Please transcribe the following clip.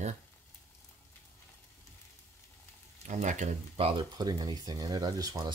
Here. I'm not going to bother putting anything in it. I just want to